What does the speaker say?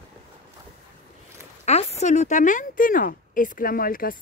Assolutamente no, esclamò il castoro.